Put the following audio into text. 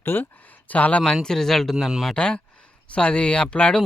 చాలా మంచి రిజల్ట్ ఉందన్నమాట. సో అది అప్లాడు.